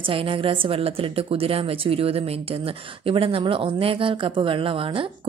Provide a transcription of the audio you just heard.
China grass വെള്ളത്തിലിട്ട് കുതിരാൻ വെച്ചു 20 minute എന്ന്. ഇവിടെ നമ്മൾ 1.25 കപ്പ് വെള്ളമാണ്.